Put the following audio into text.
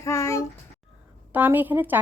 খাই। তো আমি এখানে